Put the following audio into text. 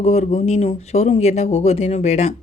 ಹೋಗೋವರೆಗೂ ನೀನು ಶೋರೂಮ್ಗೆಲ್ಲ ಹೋಗೋದೇನೂ ಬೇಡ.